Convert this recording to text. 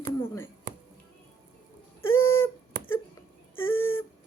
จมูกหน่อย อึ๊บอึ๊บอึ๊บ